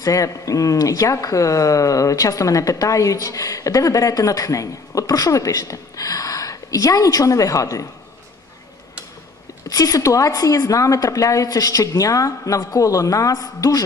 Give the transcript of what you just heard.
Це як часто мене питають, де ви берете натхнення? От про що ви пишете? Я нічого не вигадую. Ці ситуації з нами трапляються щодня навколо нас дуже.